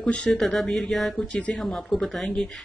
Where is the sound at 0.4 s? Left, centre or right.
Centre.